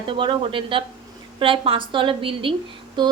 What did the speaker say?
এত বড় হোটেলটা, প্রায় 5তলা বিল্ডিং। তো।